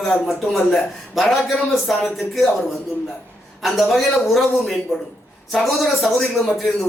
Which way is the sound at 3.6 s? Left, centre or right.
Centre.